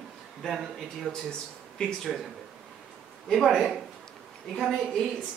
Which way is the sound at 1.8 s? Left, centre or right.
Centre.